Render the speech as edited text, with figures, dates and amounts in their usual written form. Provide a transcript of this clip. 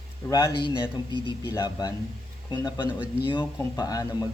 Rally netong PDP Laban, kung napanood niyo kung paano.